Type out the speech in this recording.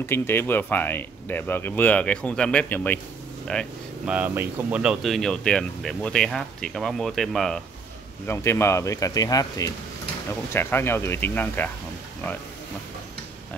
Kinh tế vừa phải để vào cái không gian bếp nhà mình. Đấy, mà mình không muốn đầu tư nhiều tiền để mua TH thì các bác mua TM. Dòng TM với cả TH thì nó cũng chả khác nhau gì về tính năng cả. Đấy.